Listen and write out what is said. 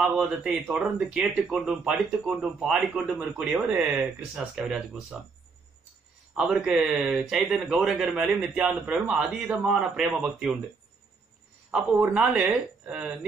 பாகவதத்தை தொடர்ந்து கேட்டுக்கொண்டும் படித்துக்கொண்டும் பாடிக்கொண்டும் இருக்கக்கூடியவர் கிருஷ்ணதாஸ் கவிராஜ் கோஸ்வாமி. அவருக்கு சைதன்ய கௌரங்கர் மேலேயும் நித்யானந்த பிரபுவும் அதீதமான பிரேம பக்தி உண்டு. அப்போ ஒரு நாள்